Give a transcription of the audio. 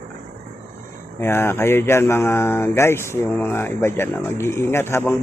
Kaya kayo dyan mga guys, yung mga iba dyan na mag-iingat habang